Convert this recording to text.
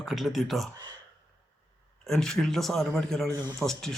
മാർക്കറ്റിലെത്തിയിട്ടാ. എൻഫീൽഡിന്റെ സാധനം മേടിക്കാനാണ് ഞങ്ങൾ ഫസ്റ്റ്.